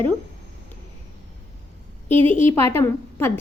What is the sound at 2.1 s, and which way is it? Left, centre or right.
Speech, right.